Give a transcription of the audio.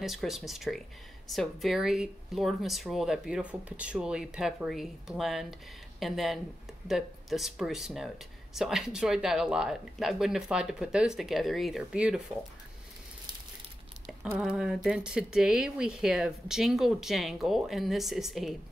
His Christmas tree. So very Lord of Misrule, that beautiful patchouli, peppery blend, and then the spruce note. So I enjoyed that a lot. I wouldn't have thought to put those together either. Beautiful. Then today we have Jingle Jangle, and this is a